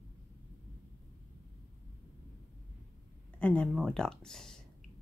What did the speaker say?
And then more dots.